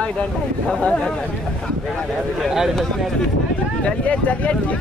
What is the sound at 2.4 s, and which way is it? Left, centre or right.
Speech, centre.